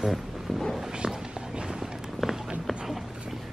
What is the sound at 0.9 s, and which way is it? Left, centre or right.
Run, centre.